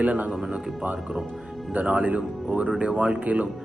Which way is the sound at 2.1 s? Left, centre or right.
Right.